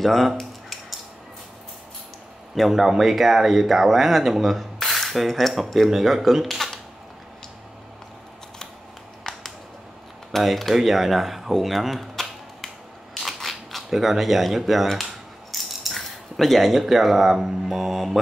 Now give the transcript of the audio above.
Đó. Nhôm đồng mica này cạo láng hết nha mọi người. Cái thép hợp kim này rất là cứng. Đây kéo dài nè, hù ngắn. Để coi nó dài nhất ra. Nó dài nhất ra là.